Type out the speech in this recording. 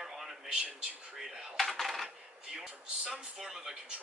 On a mission to create a healthy planet. From some form of a control.